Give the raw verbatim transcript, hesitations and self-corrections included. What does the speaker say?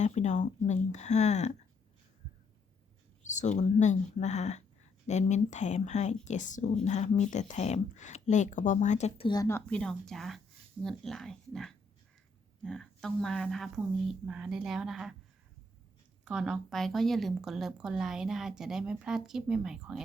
นะพี่น้องหนึ่งห้า ศูนย์หนึ่งนะคะเดนมินแถมให้เจ็ดศูนย์นะคะมีแต่แถมเลขก็บมาจากเทือเนาะพี่น้องจ๋าเงินหลายนะ นะต้องมานะคะพรุ่งนี้มาได้แล้วนะคะ ก่อนออกไปก็อย่าลืมกด love กดไลค์นะคะ จะได้ไม่พลาดคลิปใหม่ๆของ